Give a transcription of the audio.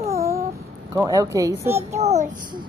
É o que isso? É doce.